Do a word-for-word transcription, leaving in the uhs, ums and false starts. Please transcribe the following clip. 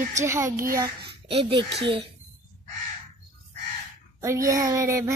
मिर्च हैगी आ, ये देखिए। और ये है मेरे।